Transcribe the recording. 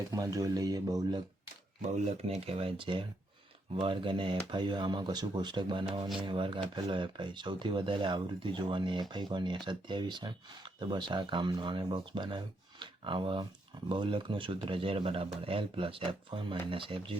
માં જોઈ લઈએ બહુલક. બહુલકને કહેવાય ઝેડ. વર્ગ અને એફઆઈ. આમાં કશું કોષ્ટક બનાવવાનું? વર્ગ આપેલો, એફઆઈ. સૌથી વધારે આવૃત્તિ જોવાની. એફઆઈ કોની? 27. તો બસ આ કામનું આને બોક્સ બનાવ્યું. આવા બહુલકનું સૂત્ર ઝેડ બરાબર L plus F1 minus F0.